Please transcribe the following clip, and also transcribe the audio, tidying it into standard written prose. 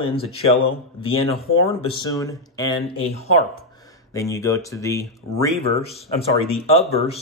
A cello, Vienna horn, bassoon, and a harp. Then you go to the reverse, I'm sorry, the obverse.